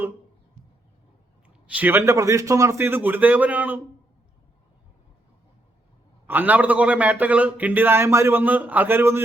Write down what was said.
ശിവന്റെ പ്രതിഷ്ഠ നടത്തിയത് ഗുരുദേവനാണ്. അന്ന് അവിടുത്തെ കുറെ മേട്ടകൾ കിണ്ടിനായന്മാർ വന്ന് ആൾക്കാർ വന്ന്.